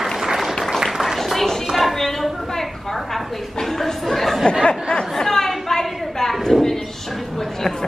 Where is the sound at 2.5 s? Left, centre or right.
Centre.